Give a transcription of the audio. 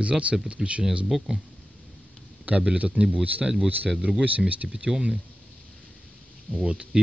Реализация подключения сбоку. Кабель этот не будет стоять, будет стоять другой, 75-омный. Вот. И